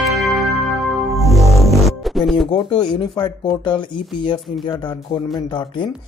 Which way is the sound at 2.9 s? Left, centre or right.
Centre.